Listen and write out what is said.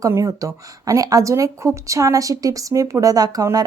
कमी होतो. आणि अजून एक खूप छान अशी टिप्स मी पुढं दाखवणार.